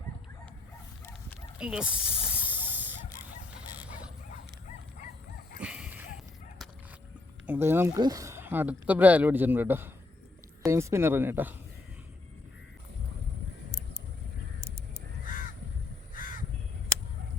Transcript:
അതേ നമുക്ക് അടുത്ത ബ്രാൽ പിടിച്ചിട്ടുണ്ട് കേട്ടോ. സെയിം സ്പിന്നർ തന്നെ കേട്ടോ.